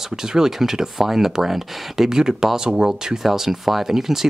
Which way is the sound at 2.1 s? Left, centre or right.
Centre.